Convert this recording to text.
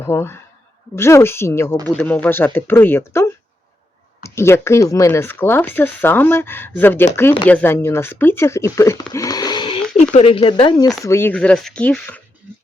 Вже осіннього будемо вважати проєкту, який в мене склався саме завдяки в'язанню на спицях і перегляданню своїх зразків.